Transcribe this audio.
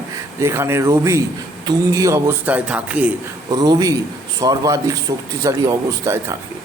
যেখানে রবি তুঙ্গি অবস্থায় থাকে, রবি সর্বাধিক শক্তিশালী অবস্থায় থাকে।